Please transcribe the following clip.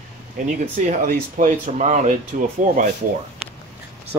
And you can see how these plates are mounted to a 4x4. So